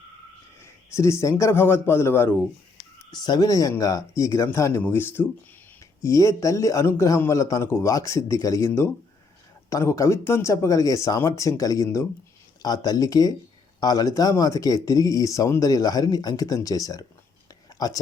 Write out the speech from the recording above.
శ్రీ శంకర భగవత్పాదుల వారు సవినయంగా ఈ గ్రంథాన్ని ముగిస్తూ ఏ తల్లి అనుగ్రహం వల్ల తనకు వాక్సిద్ధి కలిగిందో, తనకు కవిత్వం చెప్పగలిగే సామర్థ్యం కలిగిందో ఆ తల్లికే, ఆ లలితామాతకే తిరిగి ఈ సౌందర్య లహరిని అంకితం చేశారు. ఆ.